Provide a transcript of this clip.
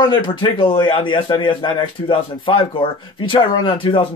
Run it particularly on the Snes9x 2005 core. If you try to run it on